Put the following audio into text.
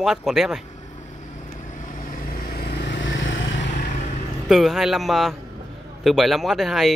75W còn thép này. Từ 25, từ 75W đến 2.